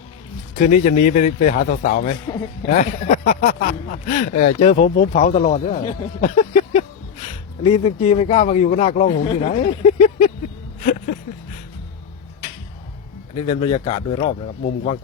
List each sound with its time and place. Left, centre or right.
0.6 s a man's voice: centre
13.5 s speech: centre